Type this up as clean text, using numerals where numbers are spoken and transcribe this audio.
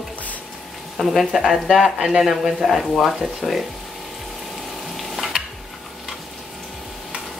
I'm going to add that, and then I'm going to add water to it.